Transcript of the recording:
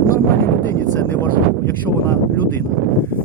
Нормальній людині це не важливо, якщо вона людина.